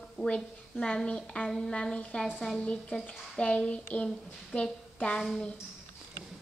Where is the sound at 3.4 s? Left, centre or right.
Left.